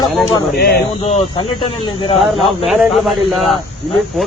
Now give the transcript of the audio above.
ಒಂದು ಸಂಘಟನೆಯಲ್ಲಿ ಇದ್ದೀರಾ. ಸರ್, ನಾವು ಮ್ಯಾನೇಜ್ ಮಾಡಿಲ್ಲ ಇಲ್ಲಿ.